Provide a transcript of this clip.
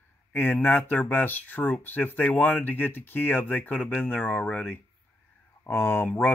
And not their best troops. If they wanted to get to Kiev, they could have been there already.